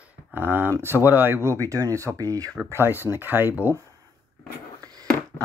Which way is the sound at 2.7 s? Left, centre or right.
Right.